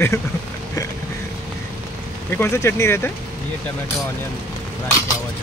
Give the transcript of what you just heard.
ये कौन सा चटनी रहता है? ये tomato onion fry KIA हुआ.